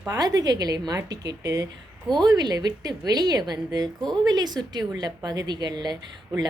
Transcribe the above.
பாதுகைகளை மாட்டிக்கிட்டு கோவிலை விட்டு வெளியே வந்து கோவிலை சுற்றி உள்ள பகுதிகளில் உள்ள.